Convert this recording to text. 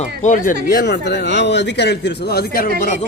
Forgery ಏನು ಮಾಡ್ತಾರೆ? ನಾವು ಅಧಿಕಾರಿಗಳು ತೀರಿಸೋದು, ಅಧಿಕಾರಿಗಳು ಬರೋದು.